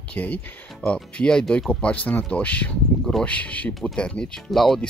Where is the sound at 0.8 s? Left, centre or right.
Centre.